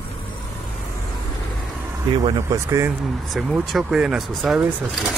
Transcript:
Y bueno, pues cuídense mucho, cuiden a sus aves, a sus